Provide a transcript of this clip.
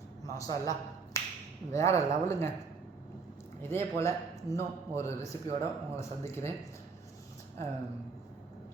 மசாலா வேறு லெவலுங்க. இதே போல் இன்னும் ஒரு ரெசிபியோடு உங்களை சந்திக்கிறேன்.